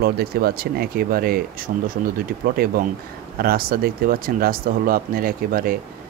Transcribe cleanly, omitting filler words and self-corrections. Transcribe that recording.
Plot দেখতে পাচ্ছেন, একেবারে সুন্দর সুন্দর দুটি প্লট এবং রাস্তা দেখতে পাচ্ছেন। রাস্তা হলো আপনার একেবারে।